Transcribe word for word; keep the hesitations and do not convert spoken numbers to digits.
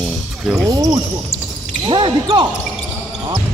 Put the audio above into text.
그래야겠어. 오, 좋아. 해, 니꺼!